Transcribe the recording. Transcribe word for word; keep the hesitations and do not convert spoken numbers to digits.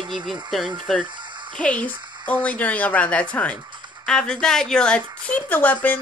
Give you during the third case only during around that time. After that, you're allowed to keep the weapon.